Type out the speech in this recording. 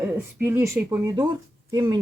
Спіліший помідор, тим мені.